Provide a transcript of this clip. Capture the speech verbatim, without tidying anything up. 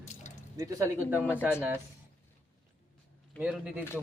Dito sa likod ng mansanas, meron din dito.